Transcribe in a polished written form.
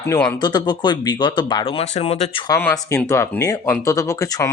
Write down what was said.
আপনি অন্ততপক্ষে ওই বিগত 12 মাসের মধ্যে 6 মাস কিন্তু আপনি অন্ততপক্ষে 6।